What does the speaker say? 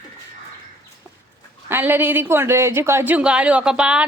നല്ല രീതിക്ക് കൊണ്ടുപോയി കജ്ജും കാലും ഒക്കെ പാടെ.